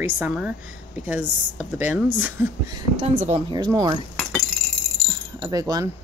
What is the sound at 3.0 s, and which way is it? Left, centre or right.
Speech, right.